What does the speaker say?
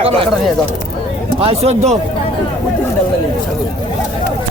ভাই 14।